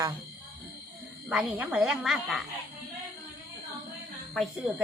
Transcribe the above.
บ้านนี้ยังมาแรงมากอะ ไปซื้อ